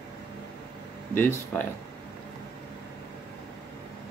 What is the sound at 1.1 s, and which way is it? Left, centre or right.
Speech, centre.